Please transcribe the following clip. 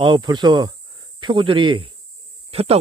벌써 표고들이 폈다고.